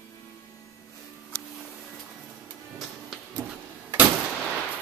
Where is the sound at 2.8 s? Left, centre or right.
Centre.